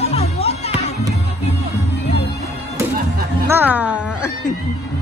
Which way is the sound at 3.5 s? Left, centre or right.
Centre.